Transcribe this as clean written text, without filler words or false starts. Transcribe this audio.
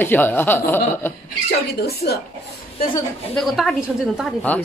小呀，小的都是，但是那个大的像这种大的。啊。